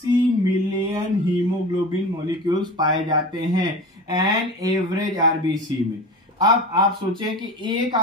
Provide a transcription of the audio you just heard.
Million haemoglobin molecules पाए जाते हैं an average RBC में। अब आप सोचें कि एक